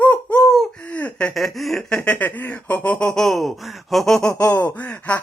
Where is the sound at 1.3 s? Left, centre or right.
Centre.